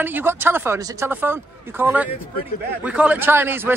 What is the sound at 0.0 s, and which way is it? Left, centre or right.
A man's voice, centre.